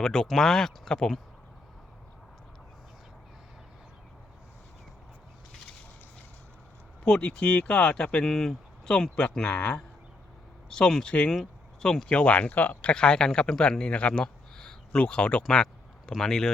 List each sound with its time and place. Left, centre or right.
0.0 s speech: centre
7.3 s speech: left
8.2 s speech: centre
8.9 s speech: centre
9.5 s speech: left
10.7 s speech: centre; by 12.9 s left
12.9 s speech: centre
14.2 s a sound: centre
14.9 s speech: left
15.4 s a sound: centre
16.1 s speech: centre